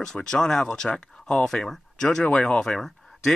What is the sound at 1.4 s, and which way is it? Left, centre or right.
Speech, centre.